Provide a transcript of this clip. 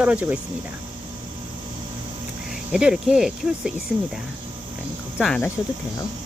떨어지고 있습니다. 얘도 이렇게 키울 수 있습니다. 그러니까 걱정 안 하셔도 돼요.